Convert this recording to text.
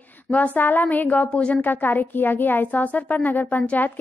गौशाला में गौ पूजन का कार्य किया गया। इस अवसर पर नगर पंचायत।